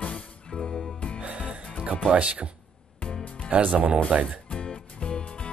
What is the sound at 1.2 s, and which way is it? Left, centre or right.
Music, right.